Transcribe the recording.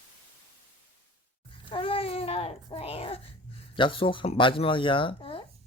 한 번 더 할 거예요. 약속 마지막이야. 응?